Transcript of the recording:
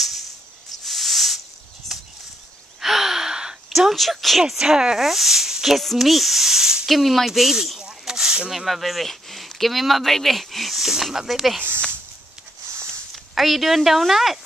Don't you kiss her. Kiss me. Give me my baby. Give me my baby. Give me my baby. Give me my baby. Are you doing donuts?